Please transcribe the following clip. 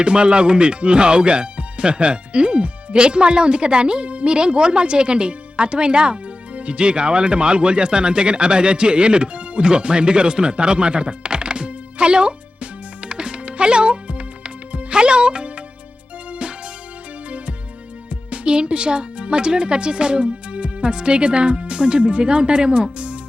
Mall లాగుంది లావుగా. Great mall లా ఉంది కదా అని మీరేం గోల్మాల్ చేయకండి, అర్థమైందా? చిచ్చి, కావాలంటే మాల్ గోల్ చేస్తాను అంతేగాని అబ్బాయి అచ్చి ఏం లేదు. ఇదిగో మా ఎండి గారు వస్తున్నారు, తర్వాత మాట్లాడతా. Hello hello hello, ఏంటుషా మధ్యలోనే కట్ చేశారు? ఫస్ట్ డే కదా, కొంచెం బిజీగా ఉంటారేమో.